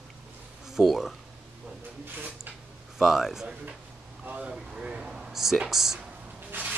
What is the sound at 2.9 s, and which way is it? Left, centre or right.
Speech, centre.